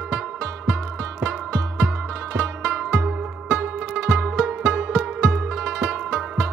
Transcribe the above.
(no speech)